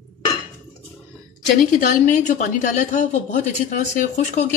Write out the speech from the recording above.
चने की दाल में जो पानी डाला था वो बहुत अच्छी तरह से खुश्क हो गया।